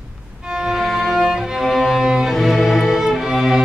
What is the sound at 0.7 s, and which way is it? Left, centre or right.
Music, centre.